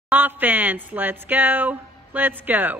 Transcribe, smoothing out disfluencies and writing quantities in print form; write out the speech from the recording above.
Offense, let's go, let's go.